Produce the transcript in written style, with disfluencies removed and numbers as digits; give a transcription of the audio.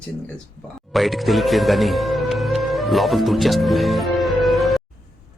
Guys. బయటకు తెలియట్లేదు కానీ లోపల తుడిచేస్తుంది.